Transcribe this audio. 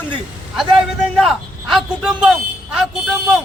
అదే విధంగా ఆ కుటుంబం.